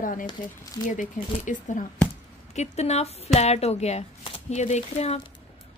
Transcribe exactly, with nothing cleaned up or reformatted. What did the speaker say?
आने थे। ये देखें जी, इस तरह कितना फ्लैट हो गया है, ये देख रहे हैं आप।